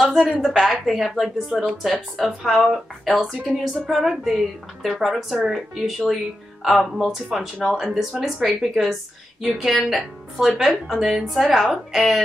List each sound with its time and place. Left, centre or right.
0.0 s a woman's voice: centre